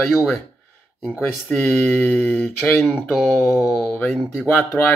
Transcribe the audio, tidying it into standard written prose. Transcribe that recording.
Juve in questi 124 anni.